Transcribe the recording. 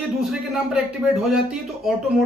दूसरे के नाम पर एक्टिवेट हो जाती है तो ऑटो मोड।